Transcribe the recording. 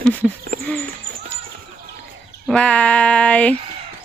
บาย